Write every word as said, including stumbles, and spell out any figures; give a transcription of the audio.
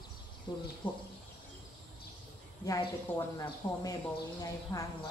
รุ่นพวก ยายแต่ก่อนนะพ่อแม่บอกยังไงฟังว่า